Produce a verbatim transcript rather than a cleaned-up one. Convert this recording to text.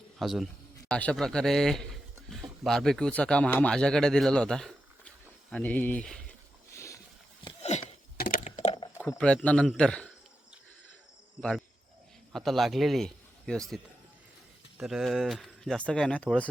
अजून. अशा प्रकारे बार्बेक्यूचा काम हा माझ्याकडे दिलेला होता आणि खूप प्रयत्नानंतर बार आता लागलेली आहे व्यवस्थित. तर अं, जास्त काय नाही, थोडंसं.